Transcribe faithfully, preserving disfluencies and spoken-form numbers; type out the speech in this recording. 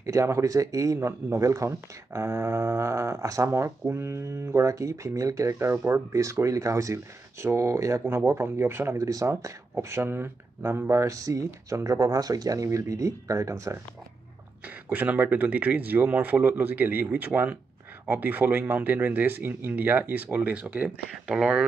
এতিয়া আমাক সুধিছে এই নভেলখন আছামৰ কোনগৰাকী ফিমেল কেৰেক্টাৰৰ ওপৰত বেছ কৰি লিখা হৈছিল। চ' এয়া কোন হ'ব from the option আমি যদি চাওঁ, option number C, Chandraprabha Saikiani will be the correct answer. Question number twenty three, geomorphologically which one of the following mountain ranges in India is oldest? Okay, তলৰ।